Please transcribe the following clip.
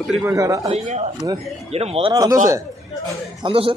என்ன முத நாள்? சந்தோஷம் சந்தோஷம்.